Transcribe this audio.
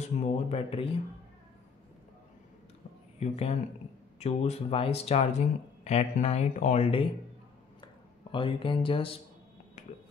More battery. You can choose wise charging at night all day, or you can just